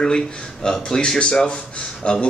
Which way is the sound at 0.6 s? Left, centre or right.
Centre.